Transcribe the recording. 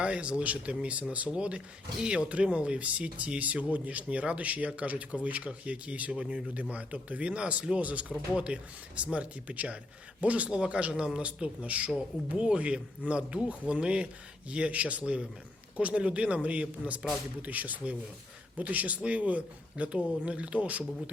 Залишити місце насолоди і отримали всі ті сьогоднішні радощі, як кажуть в кавичках, які сьогодні люди мають. Тобто війна, сльози, скорботи, смерть і печаль. Боже Слово каже нам наступне, що убогі на дух, вони є щасливими. Кожна людина мріє насправді бути щасливою. Бути щасливою для того, не для того, щоб бути.